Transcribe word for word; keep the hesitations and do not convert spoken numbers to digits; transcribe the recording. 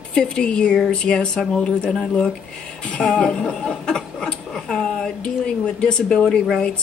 fifty years, yes, I'm older than I look, um, uh, dealing with disability rights.